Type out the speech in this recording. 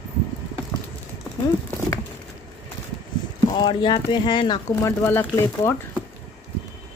और यहाँ पे है नाकुमड वाला क्ले पॉट।